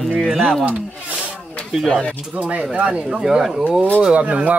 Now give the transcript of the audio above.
มีเวลาบ่ สุดยอด ส่งได้ แต่ว่านี่ สุดยอด โอ้ย ว่าหนึ่งว่า